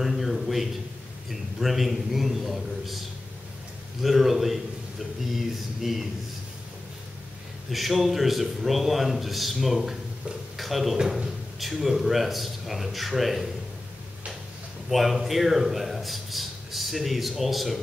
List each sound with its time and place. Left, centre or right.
0.0 s a sound: centre
1.3 s a man's voice: centre
4.0 s a man's voice: centre
7.7 s a man's voice: centre
11.0 s speech: centre
11.6 s a man's voice: centre
14.9 s a man's voice: centre